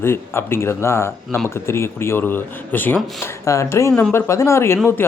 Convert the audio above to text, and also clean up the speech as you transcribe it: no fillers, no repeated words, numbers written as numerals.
அப்படிங்கிறது தான் நமக்கு தெரியக்கூடிய ஒரு விஷயம். Train number 16800.